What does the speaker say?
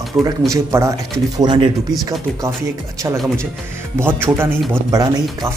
Product मुझे पड़ा actually 400 rupees का, तो काफ़ी एक अच्छा लगा मुझे। बहुत छोटा नहीं, बहुत बड़ा नहीं, काफ़ी।